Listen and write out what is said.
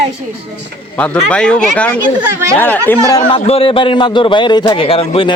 মাতবর ভাই হবো, কারণ হ্যাঁ, ইমরার মাতবর এ বাড়ির মাতবর বাইরেই থাকে, কারণ বইনের।